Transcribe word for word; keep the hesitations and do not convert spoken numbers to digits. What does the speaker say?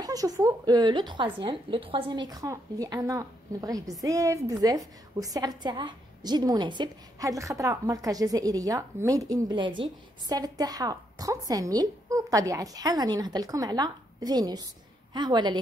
نشوفوا le troisième le troisième écran اللي أنا نبغيه بزاف بزاف والسعر تاعه جد مناسب. هاد الخطرة ماركة جزائرية made in بلادي، السعر تاعها خمسة وثلاثين ألف، وبطبيعة الحال راني نهضر لكم على فينوس. ها هو.